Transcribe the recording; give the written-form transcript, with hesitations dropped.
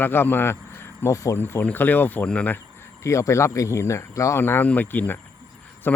แล้วก็มาฝนเขาเรียกว่าฝนนะที่เอาไปรับกับหินอ่ะแล้วเอาน้ำมากินอ่ะ